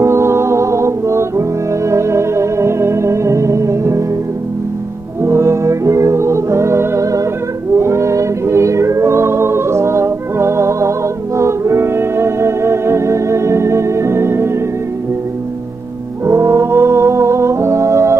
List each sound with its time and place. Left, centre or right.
0.0 s music: right
5.2 s music: right
7.0 s music: right
7.7 s music: right
16.3 s music: right